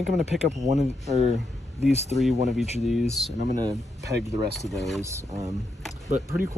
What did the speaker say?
I'm gonna pick up one of, or these three, one of each of these, and I'm gonna peg the rest of those. But pretty cool.